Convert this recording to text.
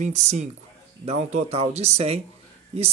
25 dá um total de 100 e